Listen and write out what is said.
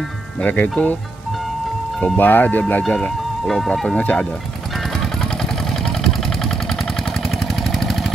Mereka itu coba dia belajar, kalau operatornya sih ada.